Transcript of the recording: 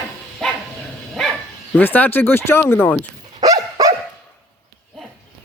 Wystarczy go ściągnąć.